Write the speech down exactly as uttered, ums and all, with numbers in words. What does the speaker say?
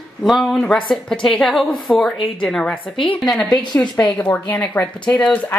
Lone russet potato for a dinner recipe. And then a big, huge bag of organic red potatoes.